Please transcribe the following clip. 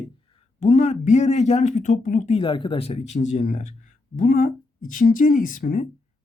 Bunlar bir araya gelmiş bir topluluk değil arkadaşlar, ikinci yeniler. Buna ikinci yeni ismini